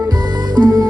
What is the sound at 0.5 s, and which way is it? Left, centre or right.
Music, right.